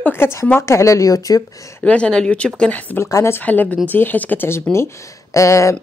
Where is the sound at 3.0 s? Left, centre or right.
Left.